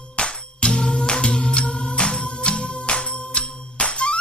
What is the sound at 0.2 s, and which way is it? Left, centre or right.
Music, left.